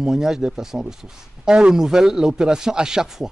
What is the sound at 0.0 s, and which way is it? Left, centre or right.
Speech, centre.